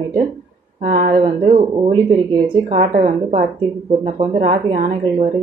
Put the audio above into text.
அதை வந்து ஒலிபெருக்கி வச்சு காட்டை வந்து பார்த்து திருப்பி போயிருந்தோம். அப்போ வந்து ராத்திரி யானைகள் வருது.